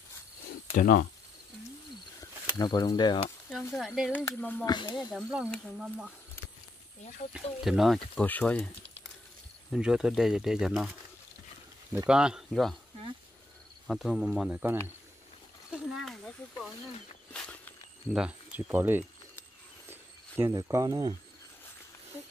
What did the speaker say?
Cho nó. Nó có đúng đây hả? Đây luôn chỉ mò mò đấy là đấm lòng nó mò mò. Cho nó chỉ có số gì. Mình rửa tôi đây cho nó. Để con rồi. Nó thôi mò mò để con này. Đây, chỉ bỏ đi. Tiền để con nữa.